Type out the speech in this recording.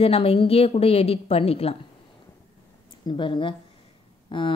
இதை நம்ம இங்கேயே கூட எடிட் பண்ணிக்கலாம். பாருங்கள்.